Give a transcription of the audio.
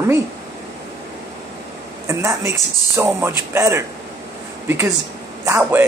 Me. And that makes it so much better. Because that way,